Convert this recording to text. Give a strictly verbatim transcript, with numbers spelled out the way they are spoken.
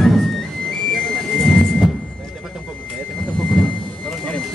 Te falta un poco, te falta un poco.